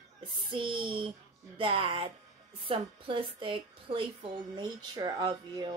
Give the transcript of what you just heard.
see that simplistic, playful nature of you.